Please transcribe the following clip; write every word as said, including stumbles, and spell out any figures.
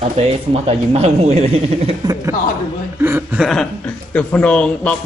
អត់ទេស្មោះតែយីម៉ៅមួយទេ អត់ទៅវិញ ទៅភ្នងដប់។